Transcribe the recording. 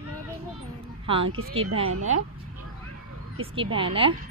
हाँ, किसकी बहन है? किसकी बहन है?